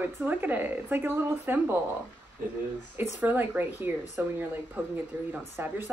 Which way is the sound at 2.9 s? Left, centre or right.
Right.